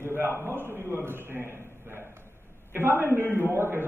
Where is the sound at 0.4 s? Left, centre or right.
Right.